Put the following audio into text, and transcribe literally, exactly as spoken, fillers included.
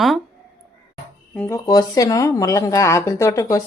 ఇంకా కోసాను ముల్లంగా ఆకులతోటి కోసి.